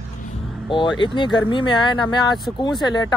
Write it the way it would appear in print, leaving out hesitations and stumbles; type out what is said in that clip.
और इतनी गर्मी में आए ना, मैं आज सुकून से लेटा।